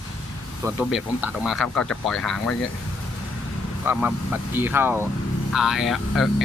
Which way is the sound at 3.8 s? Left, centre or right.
Centre.